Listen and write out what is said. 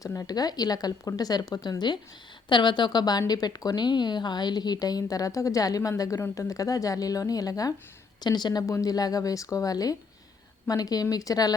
ఇలా కలుపుకుంటే సరిపోతుంది. తర్వాత ఒక బాండీ పెట్టుకొని ఆయిల్ హీట్ అయిన తర్వాత ఒక జాలీ మన దగ్గర ఉంటుంది కదా, ఆ జాలీలోని ఇలాగా చిన్న చిన్న బూందీలాగా వేసుకోవాలి. మనకి మిక్చర్ అలా.